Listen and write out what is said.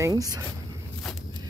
Things.